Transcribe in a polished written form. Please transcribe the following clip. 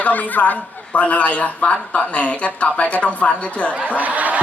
ก็มีฟัน ฟันอะไรอะ ฟันต่อแหนก็กลับไปก็ต้องฟันก็เถอะ